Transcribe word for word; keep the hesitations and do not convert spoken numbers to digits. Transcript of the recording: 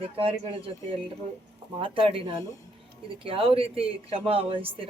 ಅಧಿಕಾರಿಗಳ ಜೊತೆ ಎಲ್ಲರೂ ಮಾತಾಡಿ ನಾನು ಇದಕ್ಕೆ ಯಾವ ರೀತಿ ಕ್ರಮ ವಹಿಸ್ತೀರ.